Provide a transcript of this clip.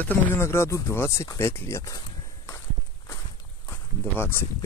Этому винограду 25 лет. 25.